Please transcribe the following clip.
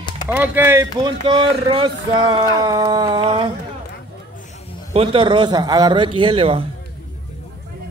Ok, punto rosa. Punto rosa. Agarró XL, va.